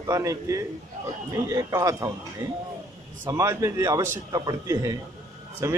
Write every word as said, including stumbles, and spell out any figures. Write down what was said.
बताने के वक्त में ये कहा था उन्होंने, समाज में जो आवश्यकता पड़ती है।